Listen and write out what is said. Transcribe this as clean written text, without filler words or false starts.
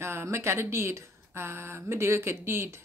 Mi kɛt diit, mi dee kɛ diit.